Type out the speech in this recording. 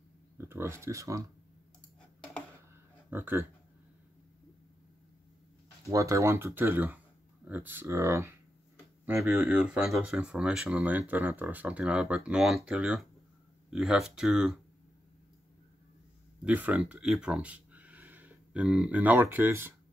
It was this one. Okay. What I want to tell you, it's maybe you'll find also information on the internet or something like that, but no one tell you. You have two different EEPROMs. In our case,